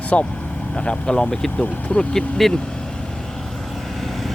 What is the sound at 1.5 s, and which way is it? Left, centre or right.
Speech, left.